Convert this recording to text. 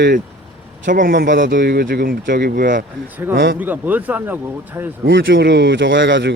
처방만 받아도 이거 지금 저기 뭐야 아니 제가 어? 우리가 뭘 쌌냐고 차에서. 우울증으로 저거 해가지고.